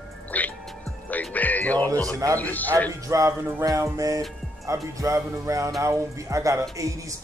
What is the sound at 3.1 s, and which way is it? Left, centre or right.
Speech, right.